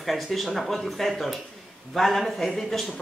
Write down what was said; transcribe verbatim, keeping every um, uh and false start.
Ευχαριστήσω να πω ότι φέτος βάλαμε, θα δείτε στο